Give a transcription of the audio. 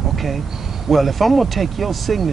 Okay. Well, if I'm gonna take your signature.